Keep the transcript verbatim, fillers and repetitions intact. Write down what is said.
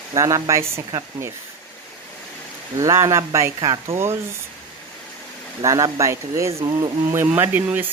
La n ap bay senkantnèf. La n ap bay katòz. La n ap bay trèz. Mwen mande nou.